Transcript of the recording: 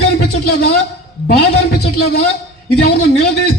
అనిపించట్లేదా? బాధ అనిపించట్లేదా? ఇది ఎవరినో నిలదీస్తే.